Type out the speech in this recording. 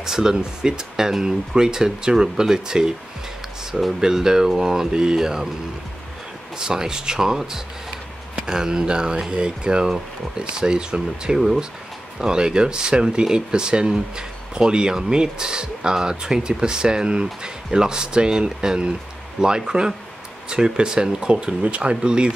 Excellent fit and greater durability. So below on the size chart, and here you go, what it says for materials. Oh, there you go, 78% polyamide, 20% elastane and lycra, 2% cotton, which I believe